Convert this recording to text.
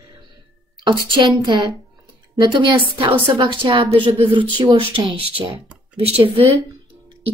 odcięte. Natomiast ta osoba chciałaby, żeby wróciło szczęście. Żebyście Wy i